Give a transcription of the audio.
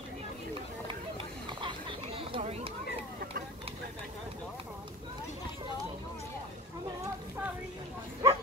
Sorry.